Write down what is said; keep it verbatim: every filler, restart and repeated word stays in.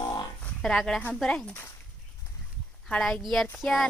રાગડા સંભળાય ને. સાડા અગિયાર થયા.